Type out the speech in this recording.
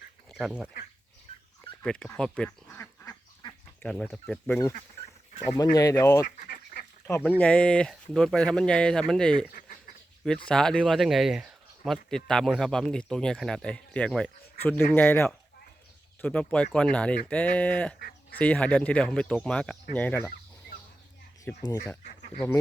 กันไว้ เป็ดกับพ่อเป็ด กันไว้แต่เป็ดเบิ่ง พอมันใหญ่เดี๋ยว ถ้ามันใหญ่โดนไปถ้ามันใหญ่ถ้ามันได้ วิสาหรือว่าจังไงมาติดตามมันครับว่ามันติดตัวใหญ่ขนาดไหนเลี้ยงไว้ชุดหนึ่งใหญ่แล้ว ชุดมาปล่อยก่อนหนานี่แต่4-5 เดือนที่แล้วผมไปตกมากะใหญ่แล้วล่ะ คลิปนี้ก็บ่มี